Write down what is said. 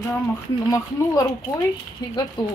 Да, махнула рукой и готово.